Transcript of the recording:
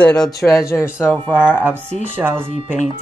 Little treasure so far of seashells he painted.